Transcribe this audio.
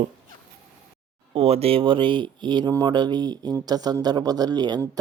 ಓ ದೇವರೇ, ಏನು ಮಾಡಲಿ ಇಂಥ ಸಂದರ್ಭದಲ್ಲಿ ಅಂತ.